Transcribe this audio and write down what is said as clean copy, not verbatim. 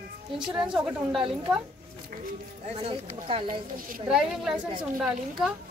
Insurance ఒకటి ఉండాలి, ఇంకా డ్రైవింగ్ లైసెన్స్ ఉండాలి, ఇంకా.